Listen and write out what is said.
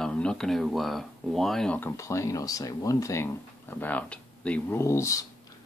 I'm not going to whine or complain or say one thing about the rules.